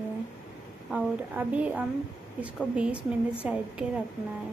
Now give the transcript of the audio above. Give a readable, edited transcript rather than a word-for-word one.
और अभी हम इसको 20 मिनट साइड के रखना है।